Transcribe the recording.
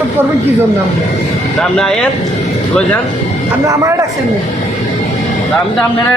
করবেন কি জন্য আপনি? আপনি আয়েন, লই যান। আপনি আমার ডাকছেন না। আমি তো আপনারা।